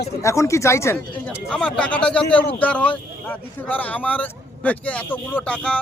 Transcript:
এখন কি চাইছেন? আমার টাকাটা যাতে উদ্ধার হয়। এবার আমার আজকে এতগুলো টাকা।